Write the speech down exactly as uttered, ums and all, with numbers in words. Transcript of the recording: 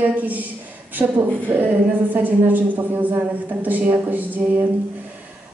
Jakiś przepływ na zasadzie naczyń powiązanych, tak to się jakoś dzieje.